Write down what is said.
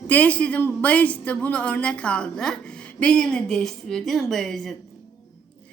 Değiştirdim. Bayezid de bunu örnek aldı. Benimle değiştiriyor değil mi Bayezid?